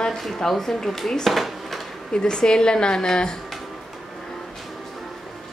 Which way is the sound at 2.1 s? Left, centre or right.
Left.